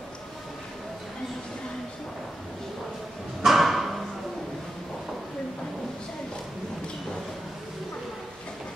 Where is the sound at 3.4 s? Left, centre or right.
Centre.